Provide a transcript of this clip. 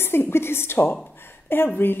Think with this top, they are really,